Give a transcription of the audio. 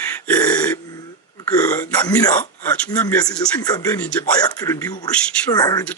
예, 그 남미나 중남미에서 이제 생산된 이제 마약들을 미국으로 실어나르는 이제.